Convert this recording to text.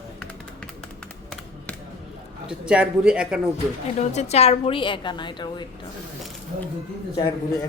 এটা 4 ভরি 1 আনা ওজন। এটা হচ্ছে 4 ভরি 1 আনা এটার ওয়েটটা। 4 ভরি।